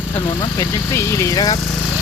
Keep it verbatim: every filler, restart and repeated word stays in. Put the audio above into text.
ถนนมันเป็นจังซี่อีหลีนะครับ